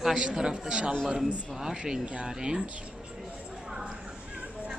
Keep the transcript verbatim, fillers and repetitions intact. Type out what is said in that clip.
Karşı tarafta şallarımız var, rengarenk.